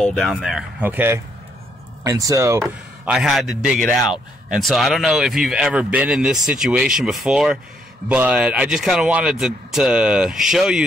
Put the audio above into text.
Down there, okay? And so I had to dig it out. And so I don't know if you've ever been in this situation before, but I just kind of wanted to show you.